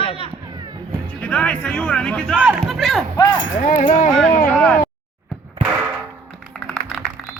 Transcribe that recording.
Кидайся, Юра, не кидай! Грай, грай, грай, грай.